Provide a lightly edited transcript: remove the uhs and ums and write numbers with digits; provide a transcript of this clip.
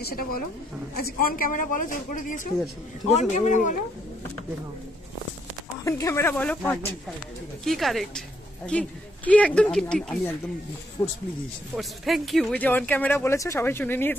সেটা বলো, আজ অন ক্যামেরা বলো, জোর করে দিয়েছো। ঠিক আছে, অন ক্যামেরা বলো, অন ক্যামেরা বলো। কি কারেক্ট? কি কি একদম কি ঠিক? আমি একদম ফোর্সফুলি দিয়েছি। Thank you. ওই যে অন ক্যামেরা বলেছো, সবাই শুনে নিয়েছে।